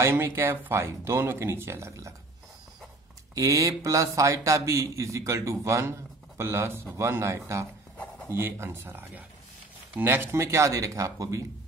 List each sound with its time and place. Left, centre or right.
0.0 s a man's voice: right
3.3 s a man's voice: right